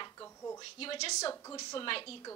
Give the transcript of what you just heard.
Like a whore. You were just so good for my ego.